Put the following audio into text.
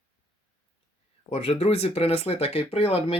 Отже, друзі, принесли такий прилад мені.